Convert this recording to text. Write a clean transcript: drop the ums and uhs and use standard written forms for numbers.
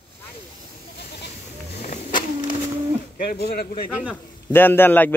দেন দেন লাগবে।